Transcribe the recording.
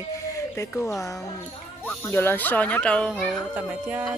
Bé cô giờ là so nhớ trâu hồ tầm mấy thia.